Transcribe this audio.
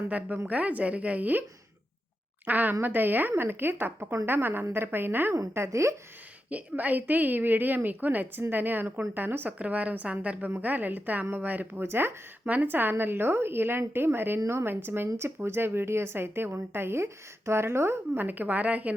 సందర్భంగా జరిగాయి. ఆ అమ్మ దయ మనకి తప్పకుండా మనందరిపైన ఉంటుంది. అయితే ఈ వీడియో మీకు నచ్చిందని అనుకుంటాను. శుక్రవారం సందర్భంగా లలిత అమ్మవారి పూజ. మన ఛానల్లో ఇలాంటి మరెన్నో మంచి మంచి పూజ వీడియోస్ అయితే ఉంటాయి. త్వరలో మనకి వారాహి.